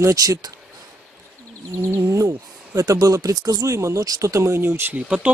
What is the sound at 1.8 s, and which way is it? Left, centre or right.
Speech, right.